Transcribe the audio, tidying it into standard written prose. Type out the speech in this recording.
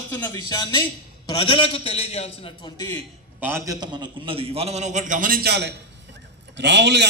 విషయాన్ని ప్రజలకు తెలియజేయాల్సినటువంటి బాధ్యత మనకున్నది. ఇవాళ మనం ఒకటి గమనించాలి, రాహుల్.